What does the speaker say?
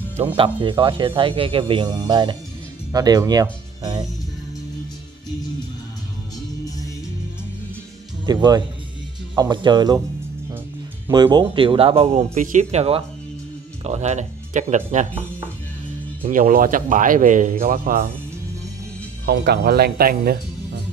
Đúng cặp thì các bác sẽ thấy cái viền đây này nó đều nhau. Đấy. Tuyệt vời, ông mặt trời luôn. 14 triệu đã bao gồm phí ship nha các bác. Các bác thấy này, chắc nịch nha. Những dòng loa chắc bãi về các bác không cần phải lan tan nữa.